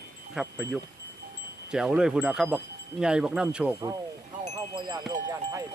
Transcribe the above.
ครับประยุกต์แจ๋วเลยพุ่นนะครับบักใหญ่บักน้ำโชคพุ่น เฮาบ่ย่านโรคย่านภัย